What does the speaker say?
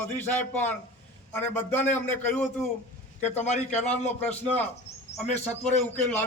ચૌધરી સાહેબ પણ અને બધાને અમને કહ્યું હતું કે તમારી કેનાલનો પ્રશ્ન અમે સત્વરે ઉકેલ લાવી.